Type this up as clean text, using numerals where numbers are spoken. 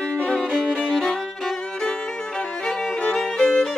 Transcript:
(no speech)